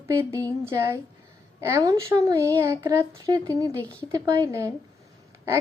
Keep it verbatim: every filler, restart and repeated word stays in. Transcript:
দিন যায়। এমন সময়ে এক রাত্রে তিনি দেখিতে পাইলেন।